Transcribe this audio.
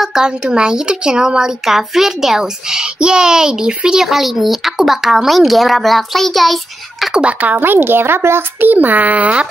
Welcome to my YouTube channel Malika Firdaus. Yeay, di video kali ini aku bakal main game Roblox lagi guys. Aku bakal main game Roblox di map.